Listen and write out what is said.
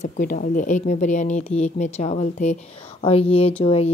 सब कुछ डाल दिया। एक में बिरयानी थी, एक में चावल थे और ये जो है।